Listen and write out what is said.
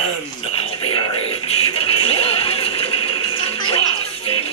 And I'll be rich.